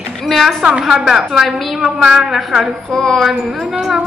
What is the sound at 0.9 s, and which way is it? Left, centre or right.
A woman's voice, centre.